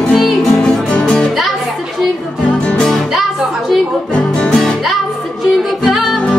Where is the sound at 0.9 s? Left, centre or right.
Centre.